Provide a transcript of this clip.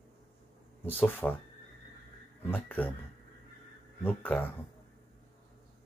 No sofá, na cama, no carro.